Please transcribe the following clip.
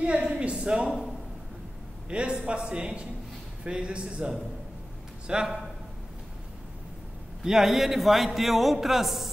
Admissão esse paciente fez esse exame, certo? E aí ele vai ter outras.